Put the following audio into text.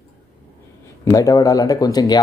బయటపడాలంటే కొంచెం గ్యాప్.